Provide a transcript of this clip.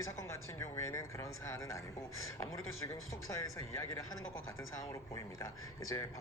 이 사건 같은 경우에는 그런 사안은 아니고 아무래도 지금 소속사에서 이야기를 하는 것과 같은 상황으로 보입니다. 이제.